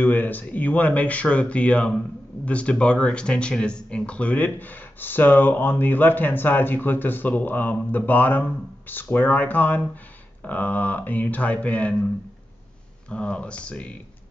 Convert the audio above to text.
Is you want to make sure that the this debugger extension is included. So on the left hand side, if you click this little the bottom square icon and you type in let's see,